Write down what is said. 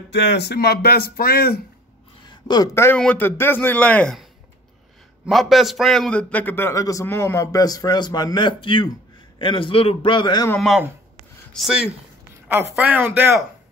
There, see my best friend? Look, they even went to Disneyland. My best friend, look at that, look at some more of my best friends, my nephew and his little brother and my mama. See, I found out.